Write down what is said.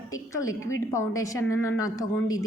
Liquid ಫೌಂಡೇಶನನ್ನು ನಾನು ತೊಗೊಂಡಿದ್ದೀನಿ.